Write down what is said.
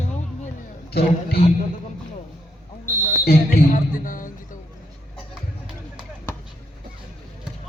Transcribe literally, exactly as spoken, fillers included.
Thirteen eighteen.